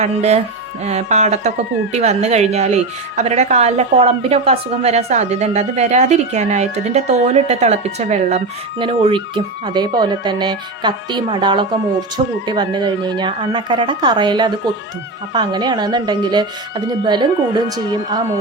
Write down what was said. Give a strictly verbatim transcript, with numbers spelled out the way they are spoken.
കണ്ട് പാടത്തൊക്കെ പൂട്ടി വന്നു കഴിഞ്ഞാലേ അവരുടെ കാലിലെ കുളമ്പിനൊക്കെ അസുഖം വരാൻ സാധ്യതയുണ്ട്. അത് വരാതിരിക്കാനായിട്ട് ഇതിന്റെ തോലിട്ട് തിളപ്പിച്ച വെള്ളം ഇങ്ങനെ ഒഴിക്കും. അതേപോലെ തന്നെ കത്തി മടാളൊക്കെ മൂർച്ച കൂട്ടി വന്നു കഴിഞ്ഞ് കഴിഞ്ഞാൽ അണ്ണക്കരയുടെ കറയിൽ അത് കൊത്തും. അപ്പം അങ്ങനെയാണെന്നുണ്ടെങ്കിൽ അതിന് ബലം കൂടുകയും ചെയ്യും. ആ.